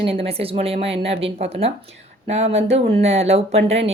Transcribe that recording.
இந்த மெசேஜ் மூலயமா என்ன அப்படின்னு பார்த்தோன்னா, நான் வந்து உன்னை லவ் பண்ணுறேன்.